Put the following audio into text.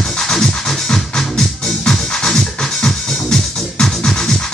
(no speech)